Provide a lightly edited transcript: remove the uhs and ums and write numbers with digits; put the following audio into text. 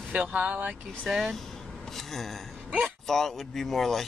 Feel high like you said? Thought it would be more like.